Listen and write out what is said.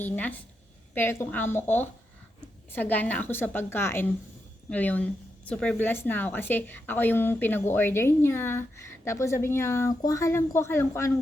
Pero itong amo ko, sagana ako sa pagkain. Ngayon, super blessed na ako kasi ako yung pinag-order niya. Tapos sabi niya, kuha ka lang, kuha ka lang kung anong